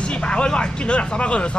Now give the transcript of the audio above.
400块，我紧落啦，300块就。